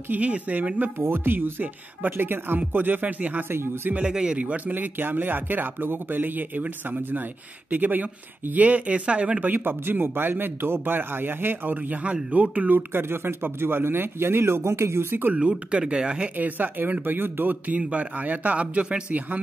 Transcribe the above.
की है इस इवेंट में बहुत ही यूज है, बट लेकिन हमको जो फ्रेंड्स यहाँ से यूसी मिलेगा या रिवर्स मिलेगा, क्या मिलेगा, आखिर आप लोगों को पहले ये इवेंट समझना है, ठीक है भाइयों। ये ऐसा इवेंट भाई पबजी मोबाइल में 2 बार आया है और यहाँ लूट लूट कर जो फ्रेंड्स पबजी वालों ने यानी लोगों के यूसी को लूट कर गया है। ऐसा इवेंट भाइयों 2-3 बार आया था। अब जो फ्रेंड्स यहाँ